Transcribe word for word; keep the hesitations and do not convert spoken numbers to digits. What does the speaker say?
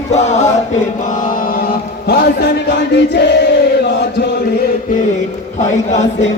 Fatema. Hasan কাঁদিছে অঝরেতে, high Kasem.